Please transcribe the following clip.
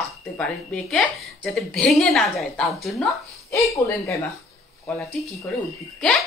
রাখতে পারে, বেঁকে যাতে ভেঙে না যায়, তার জন্য এই কোলেনকাইমা কলাটি কি করে উদ্ভিদকে